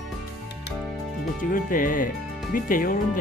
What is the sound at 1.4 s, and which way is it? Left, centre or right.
Speech, left.